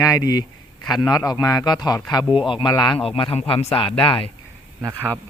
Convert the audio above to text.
ง่ายดี ขันน็อตออกมาก็ถอดคาบูออกมาล้างออกมาทำความสะอาดได้ นะครับ